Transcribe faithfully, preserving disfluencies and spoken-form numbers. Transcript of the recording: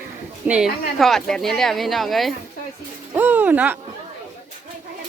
นี่ทอดแบบนี้แล้วพี่น้องเอ้ย โอ้เนาะ